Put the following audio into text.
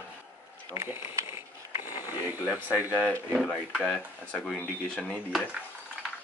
Okay, ये एक left side का है, एक राइट का है, ऐसा कोई इंडिकेशन नहीं दिया है।